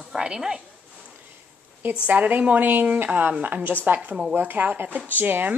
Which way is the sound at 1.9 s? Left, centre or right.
Right.